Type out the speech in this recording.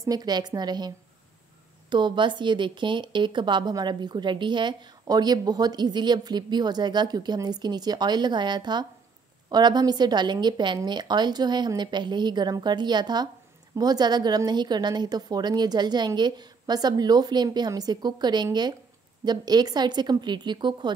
इसमें क्रैक्स ना रहें। तो बस ये देखें, एक कबाब हमारा बिल्कुल रेडी है और ये बहुत इजीली अब फ्लिप भी हो जाएगा क्योंकि हमने इसके नीचे ऑयल लगाया था। और अब हम इसे डालेंगे पैन में। ऑयल जो है हमने पहले ही गर्म कर लिया था, बहुत ज़्यादा गर्म नहीं करना, नहीं तो फ़ौरन ये जल जाएंगे। बस अब लो फ्लेम पे हम इसे कुक करेंगे। जब एक साइड से कम्प्लीटली कुक हो